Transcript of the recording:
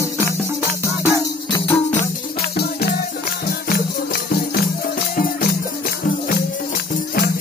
(no speech)